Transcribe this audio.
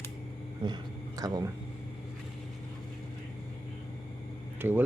นี่ครับผม ถือว่า